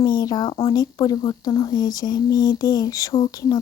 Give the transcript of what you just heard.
মেয়েরা অনেক পরিবর্তন হয়ে যায়। মেয়েদের শৌখিনতা।